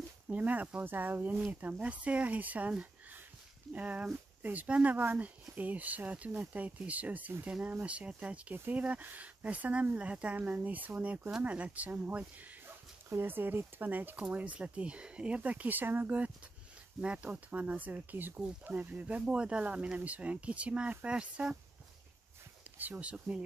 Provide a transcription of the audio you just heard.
Ugye menopauzáról ugye nyíltan beszél, hiszen ő is benne van, és tüneteit is őszintén elmesélte egy-két éve. Persze nem lehet elmenni szó nélkül amellett sem, hogy azért itt van egy komoly üzleti érdek is emögött, mert ott van az ő kis Goop nevű weboldala, ami nem is olyan kicsi már persze, és jó sok millió.